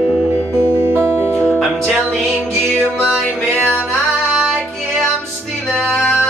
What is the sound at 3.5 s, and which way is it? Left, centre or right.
Music, centre.